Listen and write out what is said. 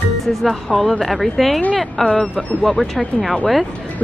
This is the haul of everything of what we're checking out with.